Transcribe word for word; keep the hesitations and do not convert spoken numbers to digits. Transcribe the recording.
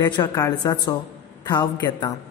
काळजाचो थाव घेता.